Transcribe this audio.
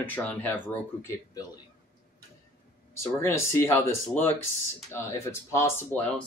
Unitron have Roku capability. So we're going to see how this looks, if it's possible. I don't